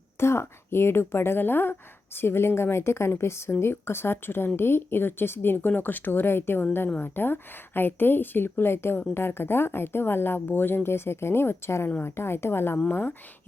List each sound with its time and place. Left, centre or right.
0.2 s speech: left